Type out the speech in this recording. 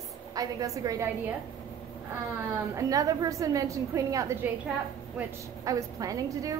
I think that's a great idea. Another person mentioned cleaning out the J-trap, which I was planning to do.